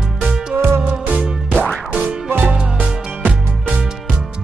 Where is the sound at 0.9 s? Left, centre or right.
Right.